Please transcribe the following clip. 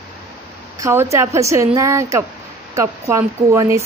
เขาจะเผชิญหน้ากับความกลัวใน